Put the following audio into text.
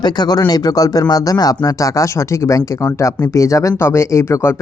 অপেক্ষা করুন, এই প্রকল্পের মাধ্যমে আপনার টাকা সঠিক ব্যাংক অ্যাকাউন্টে আপনি পেয়ে যাবেন। তবে এই প্রকল্পে।